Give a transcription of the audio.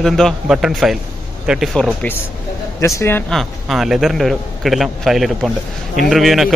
ഇതെന്തോ button file 34 rupees. Just ഞാൻ ലെതറിന്റെ ഒരു കിടിലം ഫയൽ ഇരിപ്പുണ്ട്. ഇന്റർവ്യൂവിനൊക്കെ.